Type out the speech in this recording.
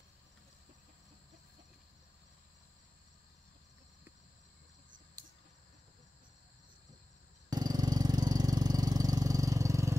(no speech)